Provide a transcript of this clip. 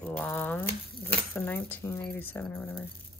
Long. Is this the 1987 or whatever?